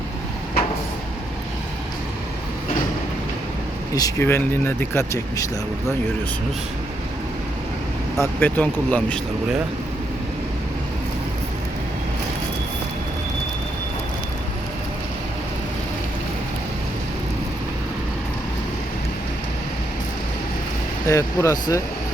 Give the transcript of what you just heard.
İş güvenliğine dikkat çekmişler buradan, görüyorsunuz. Akbeton kullanmışlar buraya. Evet, burası.